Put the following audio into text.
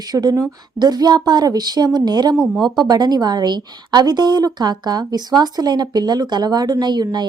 పురుషుడును దుర్వ్యాపార విషయము నేరము మోపబడని వారై అవిధేయులు కాక విశ్వాసులైన పిల్లలు గలవాడునై ఉన్న.